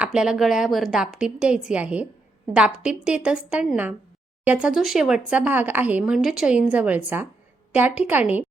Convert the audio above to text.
आपल्याला गळ्यावर दापटीप द्यायची आहे. दापटीप देत असताना याचा जो शेवटचा भाग आहे म्हणजे चैन जवळचा, त्या ठिकाणी.